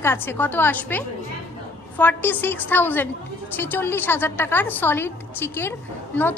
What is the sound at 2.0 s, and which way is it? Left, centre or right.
A woman's voice, centre.